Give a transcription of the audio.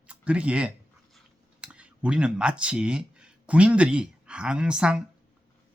그러기에 우리는 마치 군인들이 항상